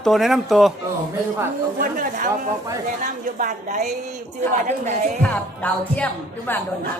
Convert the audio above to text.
ตัวแนะนำตัว แม่สุภาพ หมู่เพิ่นเด้อถามแนะนำอยู่บ้านใดชื่อว่าจังได สุภาพดาวเทียมอยู่บ้านดอนหัน